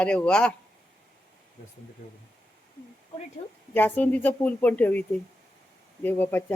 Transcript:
अरे वा. जास्वंदी ठेवली. कुठे ठेवू? जास्वंदीचं फूल पण ठेव इथे देवबापाच्या.